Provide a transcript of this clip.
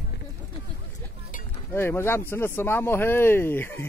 Hey, mazam sina samamo hey.